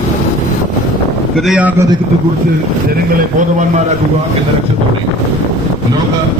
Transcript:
ഹൃദയാഘാതത്തെക്കുറിച്ച് ജനങ്ങളെ ബോധവാന്മാരാക്കുക എന്ന ലക്ഷ്യത്തോടെ ലോക